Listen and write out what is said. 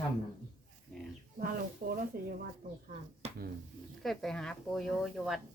แม่น มาหลวงปู่เราสิอยู่วัดตรงข้าม อืม เคยไปหาปูโยอยู่วัด